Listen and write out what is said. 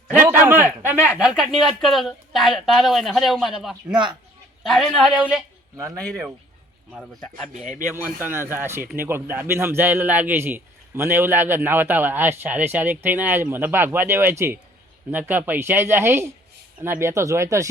એટલે તમે આધાર કાર્ડની વાત કરો છો. તારે હોય ને હરે એવું મારા બા. ના. તારે ન હરે એવું લે. ના, નહીં રહેવું. મારા બેટા આ બે બે માનતા નથી. આ શેઠને કોઈક દાબીને સમજાયેલા લાગે છે. મને એવું લાગે ના હોતા આ સારે સારે એક થઈને આયા છે. મને ભાગવા દેવાય છે, નકર પૈસા જાહે અને આ બે તો જોઈ તો.